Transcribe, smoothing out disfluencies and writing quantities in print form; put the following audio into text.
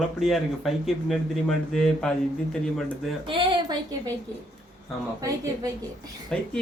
குழப்படியா இருக்கு. 5K பின்னாடி தெரிய மாட்டுது, பாதி இது தெரிய மாட்டுது. ஏ 5K 5K. ஆமா. 5K 5K. பைத்தியம்.